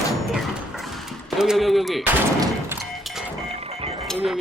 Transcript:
여기 여기 여기 여기 여기 여기.